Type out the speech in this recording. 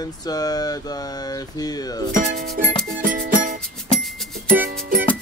1, 2, 3, 4.